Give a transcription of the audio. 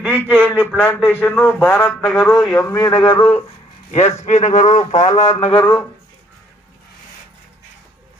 DKhalli plantation, Bharat Nagar, MV Nagar, SP Nagar, Palar Nagar.